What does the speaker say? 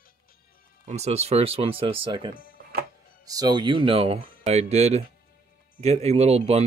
One says first, one says second. So you know, I did get a little bundle.